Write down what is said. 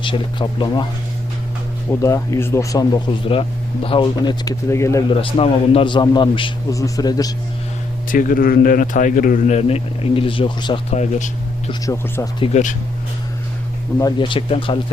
Çelik kaplama. Bu da 199 lira. Daha uygun etiketi de gelebilir aslında ama bunlar zamlanmış. Uzun süredir Tiger ürünlerini, Tiger ürünlerini, İngilizce okursak Tiger, Türkçe okursak Tiger. Bunlar gerçekten kalite.